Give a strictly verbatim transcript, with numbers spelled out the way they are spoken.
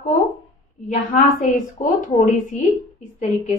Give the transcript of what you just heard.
को यहाँ से इसको थोड़ी सी इस तरीके।